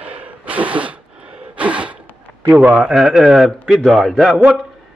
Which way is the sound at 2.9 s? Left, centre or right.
Centre.